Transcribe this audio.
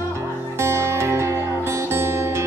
(no speech)